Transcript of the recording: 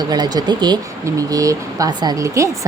ಜೊತೆಗೆ ನಿಮಗೆ ಪಾಸಾಗಲಿಕ್ಕೆ.